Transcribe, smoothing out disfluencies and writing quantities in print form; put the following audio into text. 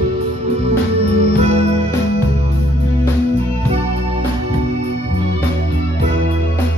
(no speech)